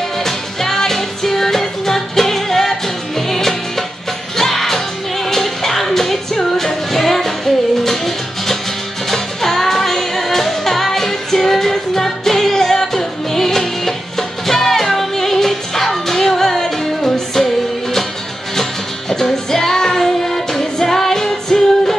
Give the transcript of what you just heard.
Desire till there's nothing left of me. Climb me to the canopy. Higher, higher till there's nothing left of me. Tell me what you see. Desire, desire till